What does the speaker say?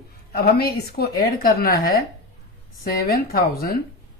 अब हमें इसको ऐड करना है 7,000।